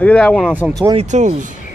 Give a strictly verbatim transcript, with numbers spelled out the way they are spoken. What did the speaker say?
Look at that one on some twenty-twos.